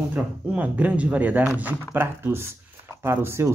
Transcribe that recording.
Encontra uma grande variedade de pratos para os seus.